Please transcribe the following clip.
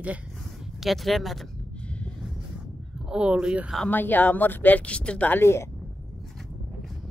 Getiremedim. O oluyor ama yağmur berkiştirdi Ali'ye.